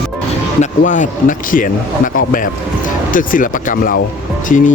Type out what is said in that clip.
นักวาด นักเขียน นักออกแบบ ตึกศิลปกรรมเราที่นี่